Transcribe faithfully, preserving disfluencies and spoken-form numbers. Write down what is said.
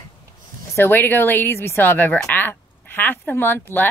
So way to go, ladies. We still have over half the month left.